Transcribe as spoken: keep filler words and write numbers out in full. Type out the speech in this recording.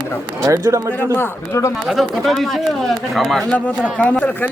Right చూడమ్మా, ఇటు చూడు. కామాక్షి. కామ.